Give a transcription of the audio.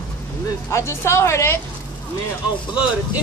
Listen. I just told her that. Man, on blood, if